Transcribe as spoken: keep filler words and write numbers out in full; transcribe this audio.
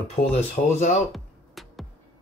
Pull this hose out.